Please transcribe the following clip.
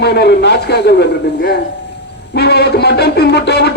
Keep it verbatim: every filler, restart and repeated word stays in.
ನಾಚಿಕೆ ಆಗಲ್ವೇನ್ರಿ ನಿಮ್ಗೆ? ನೀವು ಅವತ್ತು ಮಟನ್ ತಿನ್ಬಿಟ್ಟು ಹೋಗ್ಬಿಟ್ಟು.